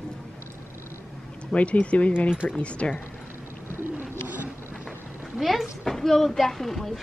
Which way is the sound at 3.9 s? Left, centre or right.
Right.